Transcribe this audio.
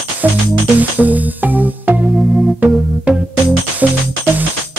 (no speech)